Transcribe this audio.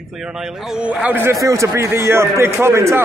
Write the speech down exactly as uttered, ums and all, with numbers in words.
Nuclear annihilation. How, how does it feel to be the uh, big club in town?